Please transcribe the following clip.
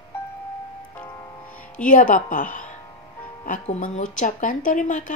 Ya Bapa, aku mengucapkan terima kasih.